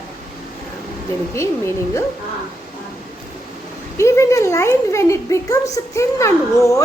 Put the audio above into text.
దీనికి meaning, even a line, when it becomes thin and old.